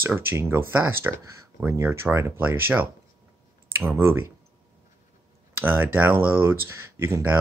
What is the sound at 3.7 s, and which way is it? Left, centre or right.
Speech, right.